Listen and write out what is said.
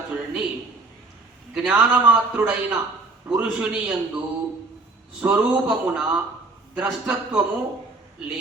చూడండి, జ్ఞానమాత్రుడైన పురుషుని యందు స్వరూపమున ద్రష్టత్వము.